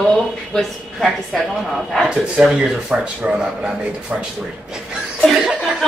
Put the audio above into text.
With practice schedule and all of that. I took 7 years of French growing up, and I made the French 3.